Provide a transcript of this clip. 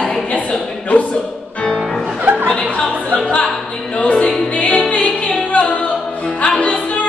Yes sir and no sir. When it comes to the plot, I play no significant role. I'm just a